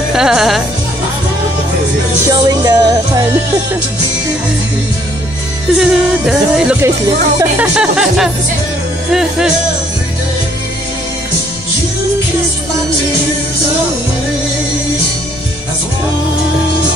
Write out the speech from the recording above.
Showing the hand. Look at his lips. You kiss my tears away. As long.